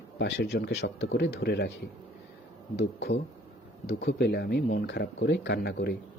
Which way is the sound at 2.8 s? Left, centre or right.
Left.